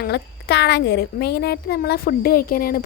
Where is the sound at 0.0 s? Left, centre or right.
Left.